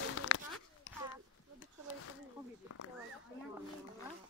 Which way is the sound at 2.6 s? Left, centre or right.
Left.